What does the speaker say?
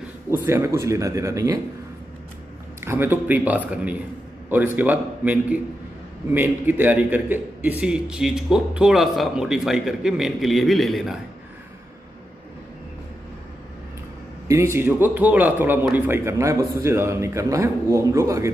उससे हमें कुछ लेना देना नहीं है, हमें तो प्री पास करनी है। और इसके बाद मेन की तैयारी करके इसी चीज़ को थोड़ा सा मॉडिफाई करके मेन के लिए भी ले लेना है। इन्हीं चीज़ों को थोड़ा थोड़ा मॉडिफाई करना है, बस उससे ज़्यादा नहीं करना है, वो हम लोग आगे।